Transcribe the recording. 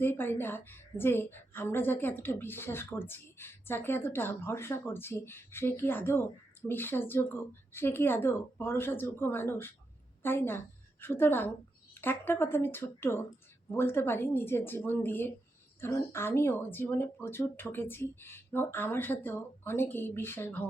পারি না যে আমরা যাকে এতটা বিশ্বাস করছি, যাকে এতটা ভরসা করছি, সে কি আদৌ বিশ্বাসযোগ্য, সে কি আদৌ ভরসাযোগ্য মানুষ, তাই না? সুতরাং একটা কথা আমি ছোট্ট বলতে পারি নিজের জীবন দিয়ে, কারণ আমিও জীবনে প্রচুর ঠকেছি এবং আমার সাথেও অনেকেই বিশ্বাস ভঙ্গ।